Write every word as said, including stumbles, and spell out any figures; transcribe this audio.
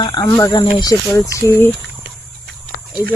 আম বাগানে এসে পড়েছি। এই যে।